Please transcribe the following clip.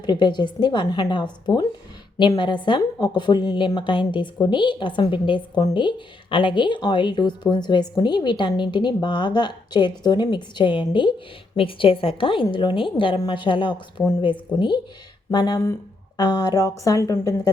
Prepare చేసింది 1.5 spoon నిమ్మరసం, ఒక ఫుల్ నిమ్మకాయని తీసుకుని రసం పిండేసుకోండి. అలాగే ఆయిల్ 2 స్పూన్స్ వేసుకుని వీటన్నింటిని బాగా చేతితోనే మిక్స్ చేయండి. మిక్స్ చేశాక ఇందులోనే గరం మసాలా 1 స్పూన్ వేసుకుని మనం రాక్ సాల్ట్ ఉంటుంది కదా.